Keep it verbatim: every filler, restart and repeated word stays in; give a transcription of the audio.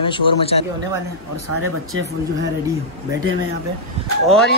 शोर मचा के होने वाले हैं और सारे बच्चे फुल जो है रेडी बैठे हुए हैं यहाँ पे। और।